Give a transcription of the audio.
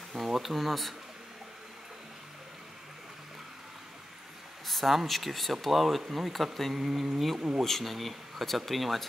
Вот он у нас. Самочки все плавают, ну и как-то не очень они хотят принимать.